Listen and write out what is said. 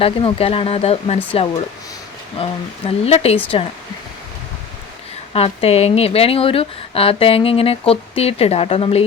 ഉണ്ടാക്കി നോക്കിയാലാണ് അത് മനസ്സിലാവുള്ളൂ. നല്ല ടേസ്റ്റാണ്. ആ തേങ്ങ വേണമെങ്കിൽ ഒരു തേങ്ങ ഇങ്ങനെ കൊത്തിയിട്ടിടാം കേട്ടോ. നമ്മൾ.